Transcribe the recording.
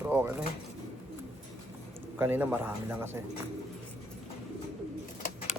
Pero okay na eh. Kanina marami lang kasi.